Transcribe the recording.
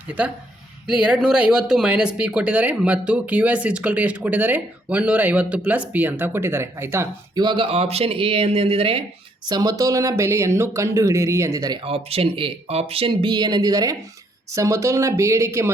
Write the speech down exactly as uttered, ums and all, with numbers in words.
ಆಯಿತಾ? ಇಲ್ಲಿ ಎರಡು ನೂರ ಐವತ್ತು ಮೈನಸ್ ಪಿ ಕೊಟ್ಟಿದ್ದಾರೆ ಮತ್ತು Q S is equal to ಎಷ್ಟು ಕೊಟ್ಟಿದ್ದಾರೆ? ಒಂದುನೂರ ಐವತ್ತು ಪ್ಲಸ್ ಪಿ ಅಂತ ಕೊಟ್ಟಿದ್ದಾರೆ, ಆಯಿತಾ? ಇವಾಗ ಆಪ್ಷನ್ ಎ ಎಂದಿದ್ದಾರೆ, ಸಮತೋಲನ ಬೆಲೆಯನ್ನು ಕಂಡುಹಿಡಿಯಿರಿ ಎಂದಿದ್ದಾರೆ option A. Option B ಏನಂದಿದ್ದಾರೆ? ಸಮತೋಲನ ಬೇಡಿಕೆ.